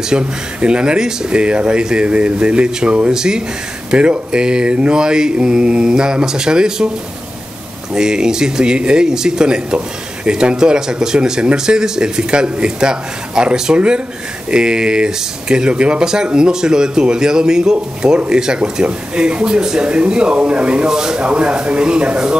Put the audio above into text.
Lesión en la nariz a raíz del hecho en sí, pero no hay nada más allá de eso. Insisto en esto. Están todas las actuaciones en Mercedes, el fiscal está a resolver qué es lo que va a pasar. No se lo detuvo el día domingo por esa cuestión. Julio, se aprendió a una menor, a una femenina, perdón.